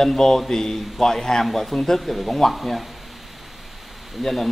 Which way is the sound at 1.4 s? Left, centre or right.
Centre.